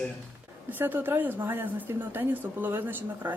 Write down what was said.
10 травня змагання з настільного тенісу було визначено кращих.